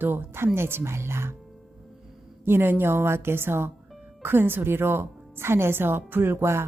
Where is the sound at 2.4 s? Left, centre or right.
Right.